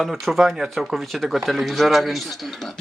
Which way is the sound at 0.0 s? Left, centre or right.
Centre.